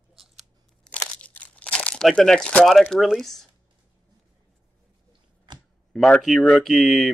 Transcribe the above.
Like the next product release. Marquee rookie